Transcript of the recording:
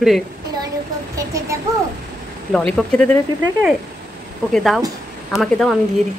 Lollipop খেতে দেবো? Lollipop খেতে দেবে পিঁপড়েকে? ওকে দাও, আমাকে দাও, আমি দিয়ে দিচ্ছি।